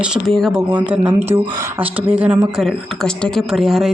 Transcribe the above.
ಎಷ್ಟು ಬೇಗ ಭಗವಂತನ ನಂಬ್ತೀವಿ ಅಷ್ಟು ಬೇಗ ನಮ್ಮ ಕಷ್ಟಕ್ಕೆ ಪರಿಹಾರ.